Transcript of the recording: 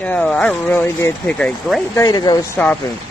Yo, I really did pick a great day to go shopping.